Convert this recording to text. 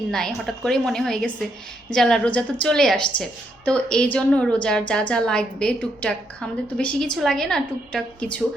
নাই, হঠাৎ করেই মনে হয়ে গেছে যে আল্লাহর রোজা তো চলে আসছে। তো এই জন্য রোজার যা যা লাগবে টুকটাক, আমাদের তো বেশি কিছু লাগে না, টুকটাক কিছু।